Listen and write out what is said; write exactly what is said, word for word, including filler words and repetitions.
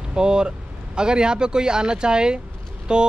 और अगर यहाँ पे कोई आना चाहे तो।